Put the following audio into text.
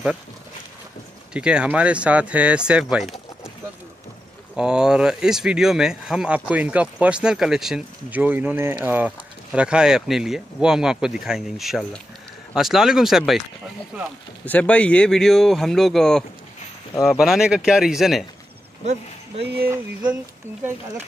पर। ठीक है, हमारे साथ है सैफ भाई और इस वीडियो में हम आपको इनका पर्सनल कलेक्शन जो इन्होंने रखा है अपने लिए वो हम आपको दिखाएंगे इंशाल्लाह। अस्सलाम वालेकुम सैफ भाई। सैफ भाई, ये वीडियो हम लोग बनाने का क्या रीज़न है? बस भाई, ये रीज़न इनका एक अलग।